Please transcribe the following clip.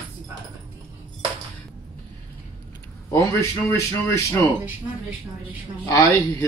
Om Vishnu Vishnu Vishnu. Vishnu Vishnu Vishnu. I.